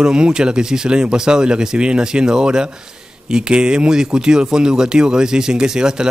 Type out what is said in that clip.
Fueron muchas las que se hizo el año pasado y las que se vienen haciendo ahora, y que es muy discutido el fondo educativo, que a veces dicen que se gasta la